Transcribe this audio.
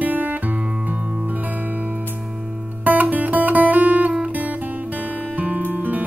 (no speech)